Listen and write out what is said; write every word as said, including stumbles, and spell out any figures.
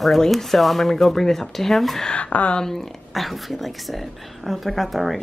Early, so I'm gonna go bring this up to him. Um, I hope he likes it. I hope I got the right